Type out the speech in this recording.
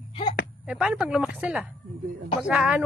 Eh, paano pag lumaki sila? Hindi, ano Mag-aano.